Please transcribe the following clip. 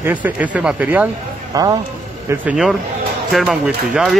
Ese material a el señor Sherman Whitty. Ya.